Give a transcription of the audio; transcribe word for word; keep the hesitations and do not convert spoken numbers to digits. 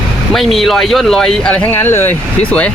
ไม่มีรอยย่นรอยอะไรทั้งนั้นเลยสวย